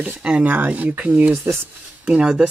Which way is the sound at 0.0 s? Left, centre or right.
Right.